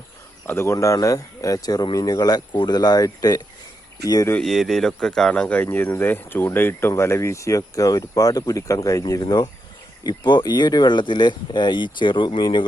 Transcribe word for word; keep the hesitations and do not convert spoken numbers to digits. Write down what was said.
അതുകൊണ്ടാണ് ചെറുമീനുകളെ കൂടുതലായിട്ട് ഈ ഒരു ഏരിയയിലൊക്കെ കാണാൻ കഴിഞ്ഞിരുന്നത്. ചൂണ്ടയിട്ടും വല വീശിയൊക്കെ ഒരുപാട് പിടിക്കാൻ കഴിഞ്ഞിരുന്നു. ഇപ്പോൾ ഈ ഒരു വെള്ളത്തിൽ ഈ ചെറു മീനുകൾ.